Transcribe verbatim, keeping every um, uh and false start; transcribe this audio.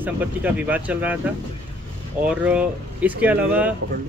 संपत्ति का विवाद चल रहा था और इसके अलावा।